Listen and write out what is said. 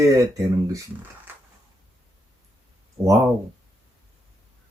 되는 것입니다. 와우.